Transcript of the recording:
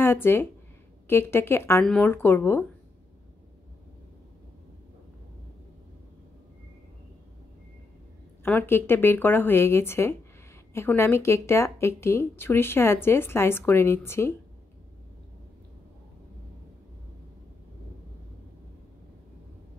সাহায্যে কেকটাকে আনমোল্ড করব। আমার কেকটা বের করা হয়ে গেছে। এখন আমি কেকটা একটি ছুরির সাহায্যে স্লাইস করে নিচ্ছি।